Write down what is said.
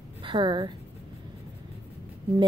Per minute.